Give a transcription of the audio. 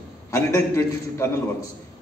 122 tunnel works.